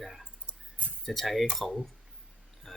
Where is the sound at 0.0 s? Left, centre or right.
Centre.